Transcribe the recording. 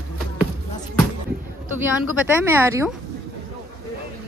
तो वियान को पता है मैं आ रही हूँ।